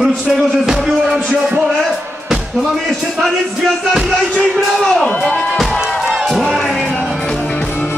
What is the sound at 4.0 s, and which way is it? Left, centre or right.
Music, centre.